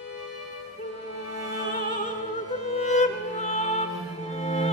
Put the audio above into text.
(no speech)